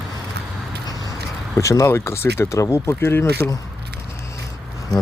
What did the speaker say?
Починали косити траву по периметру.